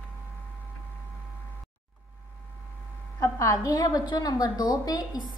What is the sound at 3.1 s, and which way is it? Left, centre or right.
A woman's voice, left.